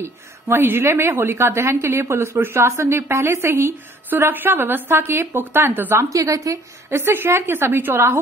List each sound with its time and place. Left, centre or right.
0.0 s a woman's voice: right
5.9 s a woman's voice: right
6.9 s a woman's voice: right